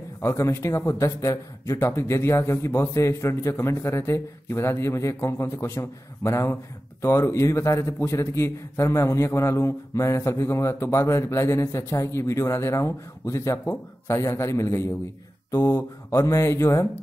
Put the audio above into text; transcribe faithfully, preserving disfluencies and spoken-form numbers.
और केमिस्ट्री का आपको दस जो टॉपिक दे दिया, क्योंकि बहुत से स्टूडेंट जो कमेंट कर रहे थे कि बता दीजिए मुझे कौन कौन से क्वेश्चन बनाऊँ, तो और ये भी बता रहे थे, पूछ रहे थे कि सर मैं अमोनिया का बना लूँ, मैं सल्फर का बना, तो बार बार रिप्लाई देने से अच्छा है कि वीडियो बना दे रहा हूँ, उसी से आपको सारी जानकारी मिल गई होगी। तो और मैं जो है।